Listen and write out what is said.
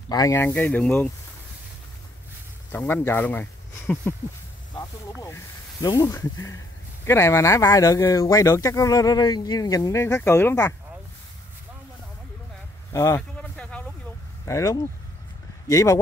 Bay ngang cái đường mương. Trọng bánh chờ luôn rồi. Đó xuống lúng luôn. Đúng. Cái này mà nãy bay được, quay được chắc nó nhìn nó thấy cười lắm ta. Nó bên đầu nó vậy luôn nè. Xuống cái bánh xe sau lúng vậy luôn. Để lúng. Vậy mà.